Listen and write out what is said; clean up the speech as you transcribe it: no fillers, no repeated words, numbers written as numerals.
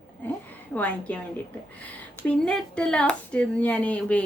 വാങ്ങിക്കാൻ വേണ്ടിയിട്ട്. പിന്നെ ഏറ്റവും ലാസ്റ്റ് ഞാൻ.